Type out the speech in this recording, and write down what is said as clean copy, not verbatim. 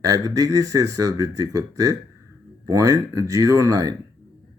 1 degree Celsius বৃদ্ধি করতে 0.09।